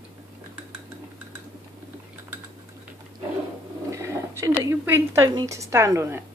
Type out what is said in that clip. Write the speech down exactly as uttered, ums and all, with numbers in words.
Shinda, you really don't need to stand on it.